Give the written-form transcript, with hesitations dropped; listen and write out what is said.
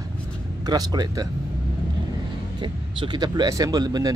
Grass collector. Okay. So kita perlu assemble benda.